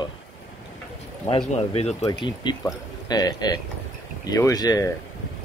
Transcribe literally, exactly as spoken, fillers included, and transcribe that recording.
Mais uma vez eu tô aqui em Pipa. É, é. E hoje é.